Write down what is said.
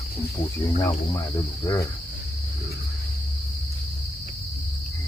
ผมปู่สิยาวลงมาเด้อลูกเด้อ